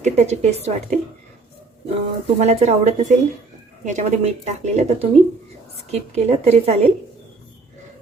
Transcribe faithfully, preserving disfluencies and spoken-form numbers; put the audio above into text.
की त्याची टेस्ट वाटते. तुम्हाला जर आवडत नसेल याच्यामध्ये मीठ टाकलेलं तर तुम्ही स्किप केलं तरी चालेल.